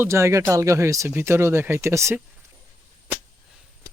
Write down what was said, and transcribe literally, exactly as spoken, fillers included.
জায়গাটা আলগা হয়েছে, ভিতরেও দেখাইতে আছে।